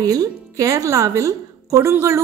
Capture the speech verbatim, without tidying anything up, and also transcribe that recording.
கேரளாவில் கொடுங்கலூர்.